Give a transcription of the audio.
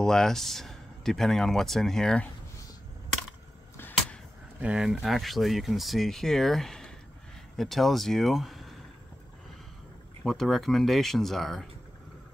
Less, depending on what's in here. And actually you can see here, it tells you what the recommendations are.